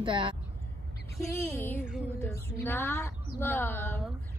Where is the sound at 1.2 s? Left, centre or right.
Centre.